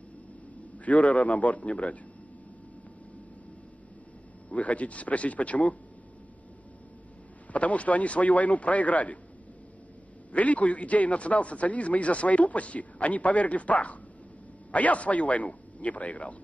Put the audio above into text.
Фюрера на борт не брать. Вы хотите спросить, почему? Потому что они свою войну проиграли. Великую идею национал-социализма из-за своей тупости они повергли в прах. А я свою войну не проиграл.